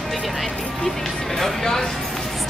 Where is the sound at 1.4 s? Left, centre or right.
Centre.